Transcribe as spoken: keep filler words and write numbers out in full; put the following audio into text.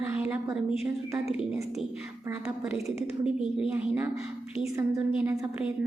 राहायला परमिशनसुद्धा दिली नसती. पण आता परिस्थिती थोडी वेगळी आहे ना, प्लीज समजून घेण्याचा प्रयत्न.